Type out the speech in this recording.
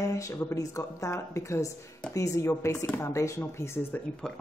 Everybody's got that because these are your basic foundational pieces that you put